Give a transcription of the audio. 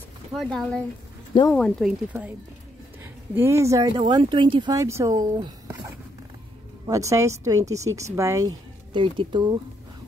$4. No, 125. These are the 125. So, what size? 26 by 32.